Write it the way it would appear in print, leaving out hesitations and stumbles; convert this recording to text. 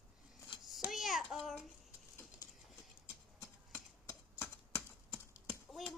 So yeah, we